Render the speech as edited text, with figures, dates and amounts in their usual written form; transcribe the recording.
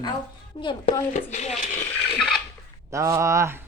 เอาเงียบก็เห็นสีเนี่ย ต่อ